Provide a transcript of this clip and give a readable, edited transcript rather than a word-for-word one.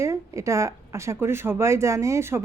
এটা আশা করি সবাই জানে। সবাই।